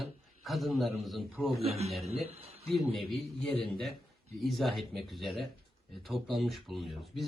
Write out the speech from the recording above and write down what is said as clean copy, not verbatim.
Kadınlarımızın problemlerini bir nevi yerinde izah etmek üzere toplanmış bulunuyoruz. Biz